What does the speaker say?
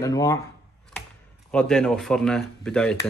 الأنواع ردينا وفرنا بداية.